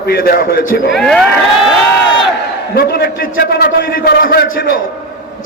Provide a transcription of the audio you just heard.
চাপিয়ে দেওয়া হয়েছিল। নতুন একটি চেতনা তৈরি করা হয়েছিল।